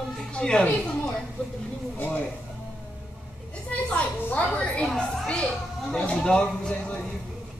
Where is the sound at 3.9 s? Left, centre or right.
Centre.